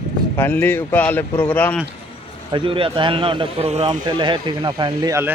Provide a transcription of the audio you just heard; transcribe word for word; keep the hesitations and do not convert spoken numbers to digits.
ᱯᱷᱟᱭᱱᱟᱞᱤ ᱚᱠᱟ ᱟᱞᱮ ᱯᱨᱳᱜᱨᱟᱢ ᱦᱤᱡᱩᱜ ᱨᱮᱭᱟᱜ ᱛᱟᱦᱮᱸ ᱞᱮᱱᱟ, ᱚᱸᱰᱮ ᱯᱨᱳᱜᱨᱟᱢ ᱴᱷᱮᱡ ᱞᱮ ᱦᱮᱡ ᱴᱷᱤᱠ ᱮᱱᱟ ᱯᱷᱟᱭᱱᱟᱞᱤ ᱟᱞᱮ।